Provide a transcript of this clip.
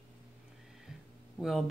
Will